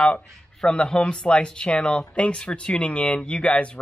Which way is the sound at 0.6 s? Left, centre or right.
Centre.